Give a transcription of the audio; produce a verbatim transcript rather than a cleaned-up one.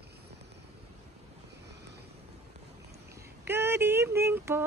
Good evening po.